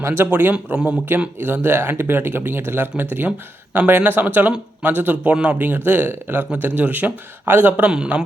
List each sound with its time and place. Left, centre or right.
0.3 s a man's voice: right
5.6 s speech: right
6.1 s speech: right
6.6 s a man's voice: right
7.9 s a man's voice: centre